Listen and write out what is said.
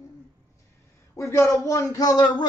We've got a one-color